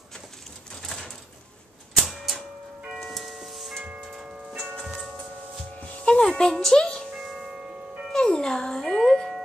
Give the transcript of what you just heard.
Hello, Benji. Hello.